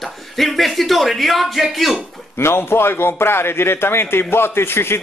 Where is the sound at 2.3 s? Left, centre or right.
Left.